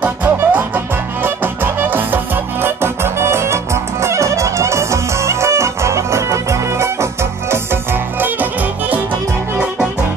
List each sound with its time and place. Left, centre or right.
0.0 s music: right
7.5 s music: right